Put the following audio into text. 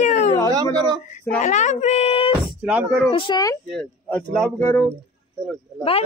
सलाम करो। अल्लाह हाफिज। सलाम करो। हुसैन। सलाम करो। Bye.